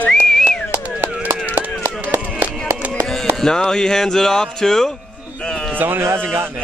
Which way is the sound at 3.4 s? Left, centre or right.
Centre.